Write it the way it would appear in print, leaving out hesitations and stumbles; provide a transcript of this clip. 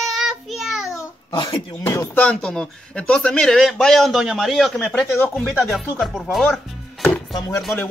Fiado. Ay, Dios mío santo, no. Entonces, mire, ve, vaya don Doña María que me preste dos cumbitas de azúcar, por favor. Esta mujer no le